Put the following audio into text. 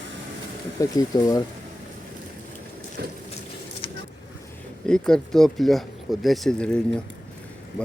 Ось такий товар. І картопля по 10 гривень.